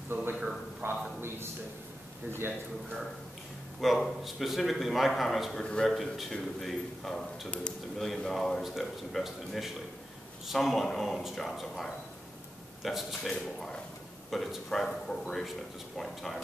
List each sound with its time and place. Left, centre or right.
0.1 s a sound: right
3.8 s a man's voice: centre
5.6 s speech: centre
5.9 s a man's voice: centre